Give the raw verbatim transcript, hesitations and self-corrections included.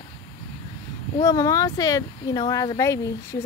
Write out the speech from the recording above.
Well, my mom said, you know, when I was a baby, she was